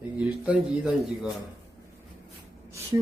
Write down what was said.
여기 1단지, 2단지가.